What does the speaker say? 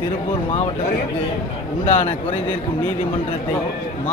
திருப்பூர் மாவட்டத்திற்கு உண்டான குறைதீர்க்கும் நீதிமன்றத்தை.